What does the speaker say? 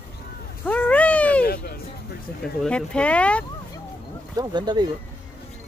Hooray! Hep hep! Ito maganda, babe.